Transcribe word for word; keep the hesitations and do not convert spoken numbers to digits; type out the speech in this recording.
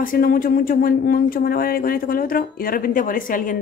Haciendo mucho, mucho, mucho malabares con esto, con lo otro, y de repente aparece alguien.